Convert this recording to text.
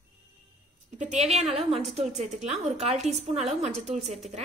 இப்போ தேவையான அளவு மஞ்சத்தூள் சேர்த்துக்கலாம். ஒரு 1/4 டீஸ்பூன் அளவு மஞ்சத்தூள் சேர்த்துக்கிறேன்.